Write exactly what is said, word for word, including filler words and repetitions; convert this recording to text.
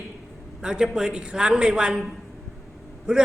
เราจะเปิดอีกครั้งในวันพฤ